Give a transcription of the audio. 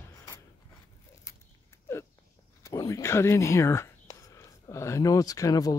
When we cut in here, I know it's kind of a